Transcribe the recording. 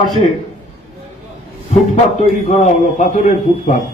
পাশে ফুটপাত তৈরি করা হলো, পাথরের ফুটপাত।